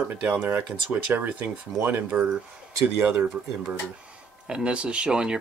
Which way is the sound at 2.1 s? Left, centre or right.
Centre.